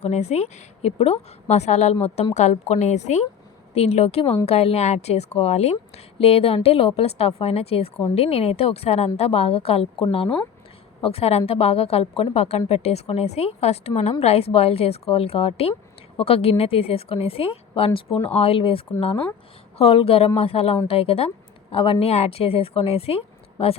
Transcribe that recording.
కొనేసి ఇప్పుడు మసాలాలు మొత్తం కలుపుకొనేసి దీంట్లోకి వంకాయల్ని యాడ్ చేసుకోవాలి. లేదు అంటే లోపల స్టఫ్ అయినా చేసుకోండి. నేనైతే ఒకసారి అంతా బాగా కలుపుకున్నాను. ఒకసారి అంతా బాగా కలుపుకొని పక్కన పెట్టేసుకునేసి ఫస్ట్ మనం రైస్ బాయిల్ చేసుకోవాలి కాబట్టి ఒక గిన్నె తీసేసుకునేసి 1 స్పూన్ ఆయిల్ వేసుకున్నాను. హోల్ గరం మసాలా ఉంటాయి కదా, అవన్నీ యాడ్ చేసేసుకొనేసి.